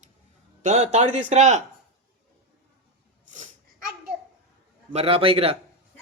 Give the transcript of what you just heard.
తాడు తీసుకురా. మరి రా, పైకి రా.